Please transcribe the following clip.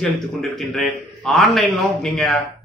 அளித்துக் கொண்டிருக்கின்றேன். ஆன்லைன்லும் நீங்க